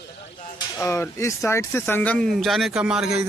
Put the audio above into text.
और इस साइड से संगम जाने का मार्ग है।